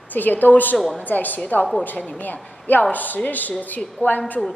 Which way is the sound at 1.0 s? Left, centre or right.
Left.